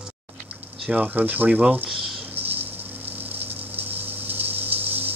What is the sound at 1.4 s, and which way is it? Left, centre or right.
Speech, centre.